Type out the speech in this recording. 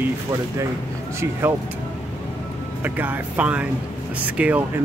For today, she helped a guy find a scale in